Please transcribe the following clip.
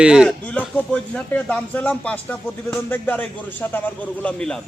2,35,000 টাকা দাম চাইলাম, 5টা প্রতিবেদন দেখবে আর এই গরুর সাথে আমার গরুগুলো মিলাবে।